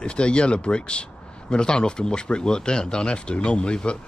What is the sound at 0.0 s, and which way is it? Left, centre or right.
Speech, left.